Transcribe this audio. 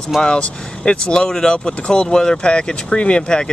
Miles. It's loaded up with the cold weather package, premium package.